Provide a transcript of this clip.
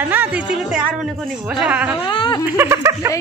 ना, तो इसीलिए तैयार होने को नहीं बोला।